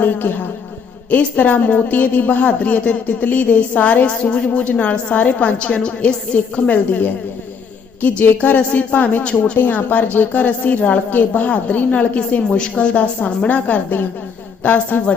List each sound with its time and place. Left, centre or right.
0.0 s a woman's voice: left